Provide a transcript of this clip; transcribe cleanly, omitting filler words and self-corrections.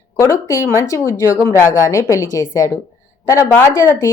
కొడుక్కి మంచి ఉద్యోగం రాగానే పెళ్లి చేశాడు. తన బాధ్యత.